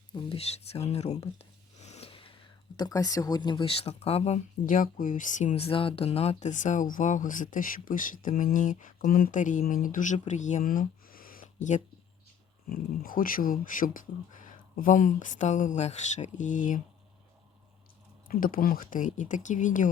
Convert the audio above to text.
Ви більше цього не робите. Така сьогодні вийшла кава. Дякую всім за донати, за увагу, за те, що пишете мені коментарі. Мені дуже приємно. Я хочу, щоб вам стало легше і допомогти. І такі відео.